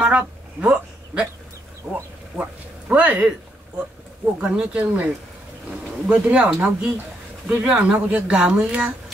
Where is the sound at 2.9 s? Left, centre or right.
Right.